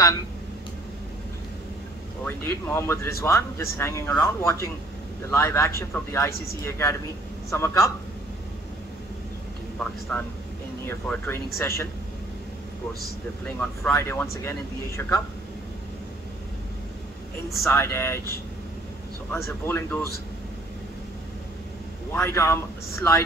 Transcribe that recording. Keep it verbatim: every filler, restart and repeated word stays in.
Oh, indeed, Mohammad Rizwan just hanging around watching the live action from the I C C Academy Summer Cup. Team Pakistan in here for a training session. Of course, they're playing on Friday once again in the Asia Cup. Inside edge. So Azhar bowling those wide arm slide.